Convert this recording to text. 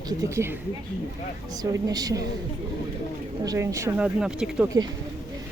Такі сьогодні ще женщина одна в тіктокі.